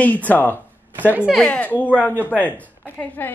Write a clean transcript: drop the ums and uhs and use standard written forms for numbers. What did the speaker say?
Meter. So it will reach all round your bed. Okay, thanks.